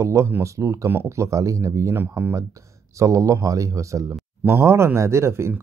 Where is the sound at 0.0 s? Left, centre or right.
Right.